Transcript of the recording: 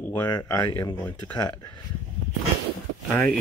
Where I am going to cut. I